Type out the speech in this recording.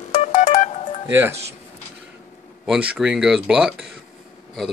Yes. One screen goes black, other